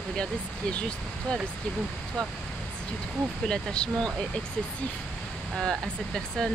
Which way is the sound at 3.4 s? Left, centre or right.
Centre.